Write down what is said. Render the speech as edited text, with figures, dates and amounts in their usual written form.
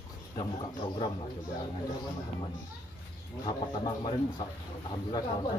Sedang buka program lah, coba ngajak teman-teman. Tahap pertama kemarin, alhamdulillah kawan-kawan.